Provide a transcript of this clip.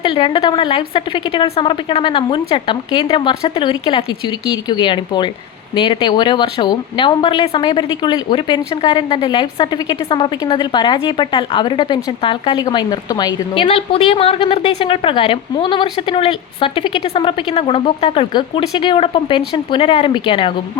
2 തവണ ലൈഫ് സർട്ടിഫിക്കറ്റുകൾ സമർപ്പിക്കണമെന്ന മുൻ ചട്ടം കേന്ദ്രം വർഷത്തിലൊരിക്കലാക്കി ചുരുക്കിയിരിക്കുകയാണിപ്പോൾ. നേരത്തെ ഓരോ വർഷവും നവംബറിലെ സമയപരിധിക്കുള്ളിൽ ഒരു പെൻഷൻകാരൻ തന്റെ ലൈഫ് സർട്ടിഫിക്കറ്റ് സമർപ്പിക്കുന്നതിൽ പരാജയപ്പെട്ടാൽ അവരുടെ പെൻഷൻ താൽക്കാലികമായി നിർത്തുമായിരുന്നു. എന്നാൽ പുതിയ മാർഗനിർദ്ദേശങ്ങൾ പ്രകാരം 3 വർഷത്തിനുള്ളിൽ സർട്ടിഫിക്കറ്റ് സമർപ്പിക്കുന്ന ഗുണഭോക്താക്കൾക്ക് കുടിശ്ശികയോടൊപ്പം പെൻഷൻ പുനരാരംഭിക്കാനാകും.